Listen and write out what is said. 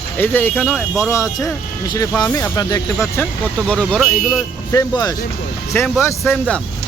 এই যে এখানেও বড় আছে মিশরি ফার্মে, আপনারা দেখতে পাচ্ছেন কত বড় বড়। এগুলো সেম বয়স, সেম বয়স, সেম দাম।